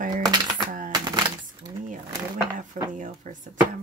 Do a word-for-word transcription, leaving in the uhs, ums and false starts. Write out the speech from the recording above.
Fire signs, Leo. What do we have for Leo for September?